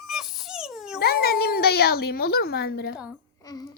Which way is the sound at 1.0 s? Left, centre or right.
Left.